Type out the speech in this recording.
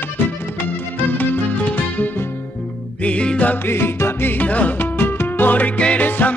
Vida, vida, vida, porque eres.